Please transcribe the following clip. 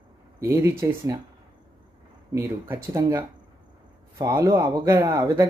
ఏది చేసినా మీరు ఖచ్చితంగా ఫాలో అవదగ.